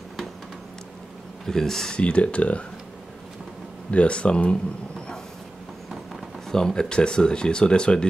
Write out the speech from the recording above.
You can see that there are some abscesses actually. So that's why